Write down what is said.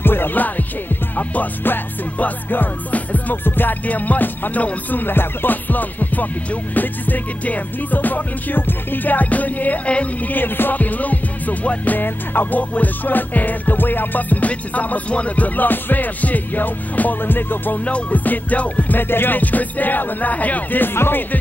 With a lot of cake. I bust raps and bust guns and smoke so goddamn much, I know I'm soon to have bust lungs. But fuck it, dude. Bitches thinking, damn, he's so fucking cute. He got good hair and he getting fucking loot. So what, man? I walk with a strut and the way I bust some bitches, I must want a deluxe fam shit, yo. All a nigga know is get dope. Met that bitch Cristal and I had to dismote.